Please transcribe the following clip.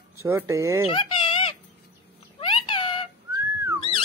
छोटे।